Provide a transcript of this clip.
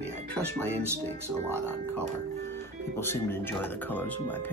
I trust my instincts a lot on color. People seem to enjoy the colors of my paint.